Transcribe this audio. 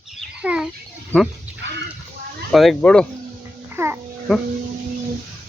হ্যাঁ। হুম, অনেক বড়। হ্যাঁ। হুম।